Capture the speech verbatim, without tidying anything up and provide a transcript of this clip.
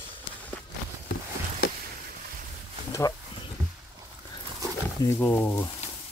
자, 그리고.